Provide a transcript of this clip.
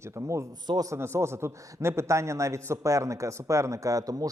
Тому Соса, не Соса, тут не питання навіть суперника, тому.